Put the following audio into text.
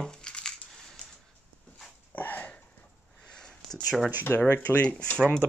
To charge directly from the